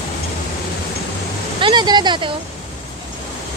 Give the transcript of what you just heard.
Ano, dala dati oh.